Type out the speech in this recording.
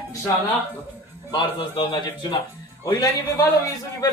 Grzana? Bardzo zdolna dziewczyna. O ile nie wywalą jej z uniwersytetu.